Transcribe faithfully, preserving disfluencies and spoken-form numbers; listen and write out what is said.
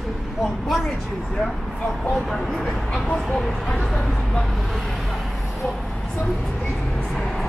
On marriages, yeah, are called by women across all. I just like using black people like that. But seventy to eighty percent.